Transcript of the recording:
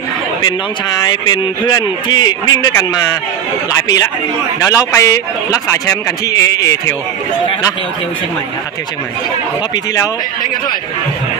เป็นน้องชายเป็นเพื่อนที่วิ่งด้วยกันมาหลายปีแล้ว เดี๋ยวเราไปรักษาแชมป์กันที่ AAA Trail นะ Trail เชียงใหม่ครับ ครับ Trail เชียงใหม่เพราะปีที่แล้ว ได้เงินเท่าไหร่?